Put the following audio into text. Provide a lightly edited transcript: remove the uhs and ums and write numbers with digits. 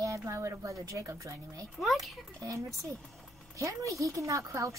I have my little brother Jacob joining me. Why can't? And let's see. Apparently he cannot crouch.